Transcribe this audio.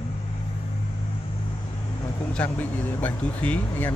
Nó cũng trang bị 7 túi khí anh em.